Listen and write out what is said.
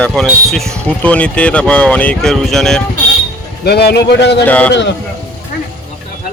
এখন এসেছি সুতো নিতে, তারপর অনেকের উজানের দাদা 90 টাকা, 90 টাকা।